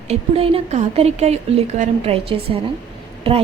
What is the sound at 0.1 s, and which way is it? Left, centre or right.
A woman's voice, right.